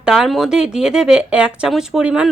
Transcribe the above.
তার মধ্যেই দিয়ে দেবে 1 চামচ পরিমাণ।